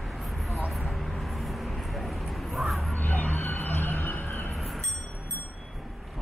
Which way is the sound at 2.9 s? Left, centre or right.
Left.